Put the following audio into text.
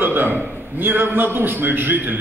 Городом неравнодушных жителей.